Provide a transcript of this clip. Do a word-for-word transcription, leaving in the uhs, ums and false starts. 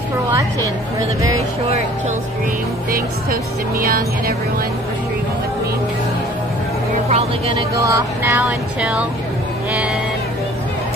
For watching for the very short chill stream. Thanks Toast and Miyoung and everyone for streaming with me. We're probably gonna go off now and chill and.